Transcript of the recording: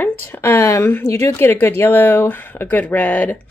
You do get a good yellow, a good red.